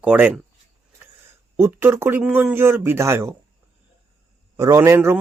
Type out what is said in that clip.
করেন। উত্তর করিমগঞ্জের বিধায়ক রণেন্দ্র।